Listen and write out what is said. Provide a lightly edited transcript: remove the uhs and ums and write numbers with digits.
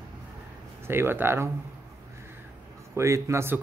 सही बता रहा हूँ, कोई इतना सुख।